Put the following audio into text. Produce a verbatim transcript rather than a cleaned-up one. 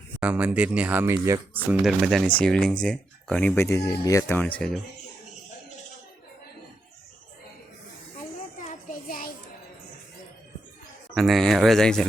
આ મંદિરની સામે જ એક સુંદર મજાની શિવલિંગ છે, ઘણી બધી છે, બે ત્રણ છે જો. હાલો તો આપણે જાય. અને હવે જાય છે.